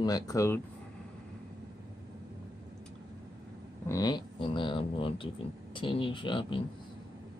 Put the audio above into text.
That code. Alright, and now I'm going to continue shopping.